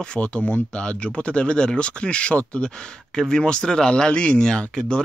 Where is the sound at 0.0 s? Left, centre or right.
Left.